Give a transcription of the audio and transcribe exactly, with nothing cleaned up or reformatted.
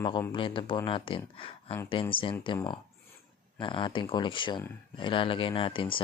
Makumpleto po natin ang ten sentimo na ating koleksyon na ilalagay natin sa